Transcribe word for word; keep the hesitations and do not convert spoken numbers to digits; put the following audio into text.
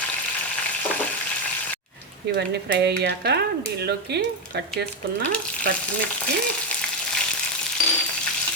ఇవన్నీ ఫ్రై అయ్యాక దీనిలోకి కట్ చేసుకున్న పచ్చిమిర్చి.